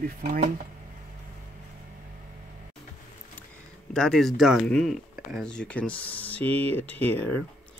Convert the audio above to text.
Be fine. That is done, as you can see it here.